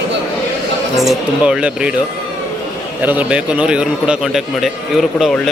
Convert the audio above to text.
ನೋಡ್ಬೋದು, ತುಂಬ ಒಳ್ಳೆ ಬ್ರೀಡು. ಯಾರಾದರೂ ಬೇಕು ಅನ್ನೋರು ಇವ್ರನ್ನ ಕೂಡ ಕಾಂಟ್ಯಾಕ್ಟ್ ಮಾಡಿ. ಇವರು ಕೂಡ ಒಳ್ಳೆ.